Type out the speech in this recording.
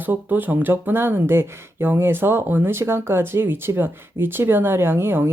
속도 정적분하는데 0에서 어느 시간까지 위치 변화량이 0이.